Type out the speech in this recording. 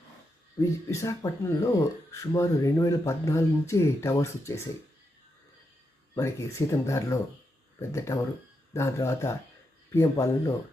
విశాఖపట్నంలో సుమారు 2014 నుంచి టవర్స్ వచ్చేసాయి. మనకి సీతమ్మధారలో పెద్ద టవరు, దాని తర్వాత పిఎం పాలెంలో.